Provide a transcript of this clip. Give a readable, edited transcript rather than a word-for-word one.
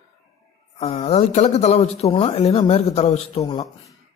அதாவது கிழக்கு தலை வச்சு தூங்கலாம், இல்லைன்னா மேற்கு தலை வச்சு தூங்கலாம்.